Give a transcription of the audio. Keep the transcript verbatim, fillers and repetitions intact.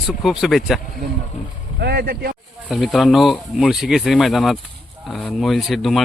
खूप शुभेच्छा. तर मित्रांनो, मुळशी केसरी मैदानात अं, मोहिल शेठ धुमाळ.